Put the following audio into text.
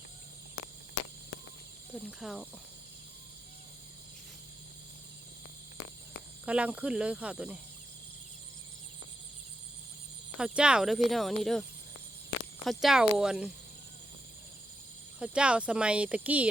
ต้นข้าว กำลังขึ้นเลยข้าวตัวนี้ ข้าวเจ้าเด้อพี่น้อง อันนี้เด้อ ข้าวเจ้า อัน ข้าวเจ้าสมัยตะกี้